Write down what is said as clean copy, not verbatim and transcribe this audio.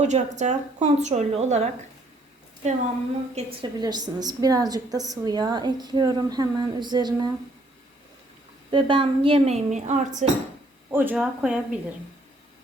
Ocakta kontrollü olarak devamını getirebilirsiniz. Birazcık da sıvı yağ ekliyorum hemen üzerine. Ve ben yemeğimi artık ocağa koyabilirim.